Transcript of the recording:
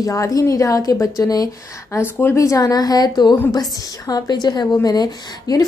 याद ही नहीं रहा कि बच्चों ने स्कूल भी जाना है। तो बस यहाँ पे जो है वो मैंने।